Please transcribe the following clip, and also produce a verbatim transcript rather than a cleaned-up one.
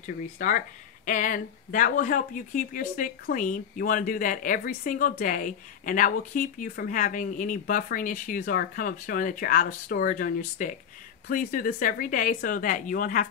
To restart, and that will help you keep your stick clean. You want to do that every single day, and that will keep you from having any buffering issues or come up showing that you're out of storage on your stick. Please do this every day so that you won't have